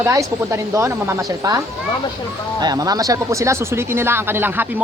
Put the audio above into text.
Guys, pupunta rin doon ang mamamasyal pa. Mamamasyal pa. Ayan, mamamasyal po sila. Susulitin nila ang kanilang happy.